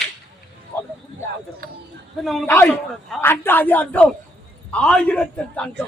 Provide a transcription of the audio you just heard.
அட்டாதி அட்டம் 1008 அண்டம்.